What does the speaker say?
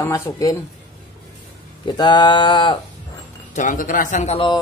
Masukin. Kita jangan kekerasan kalau